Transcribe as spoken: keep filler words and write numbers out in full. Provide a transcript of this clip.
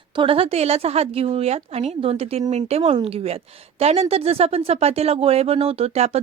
थोडासा तेलाचा हात घेऊयात आणि दोन ते तीन मिनिटे मळून घेऊयात. त्यानंतर जसं आपण चपातीला गोळे बनवतो त्या.